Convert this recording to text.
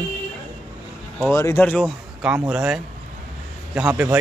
और इधर जो काम हो रहा है यहाँ पे भाई।